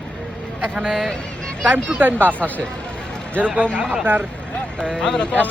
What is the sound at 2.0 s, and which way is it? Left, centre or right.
Speech, right.